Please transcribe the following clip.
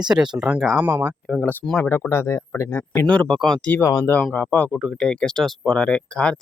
ஐஸ்வர்யா சொல்கிறாங்க, ஆமாம்மா இவங்களை சும்மா விடக்கூடாது அப்படின்னு. இன்னொரு பக்கம் தீபா வந்து அவங்க அப்பாவை கூட்டுக்கிட்டு கெஸ்ட் ஹவுஸ் போகிறாரு. கார்த்தி.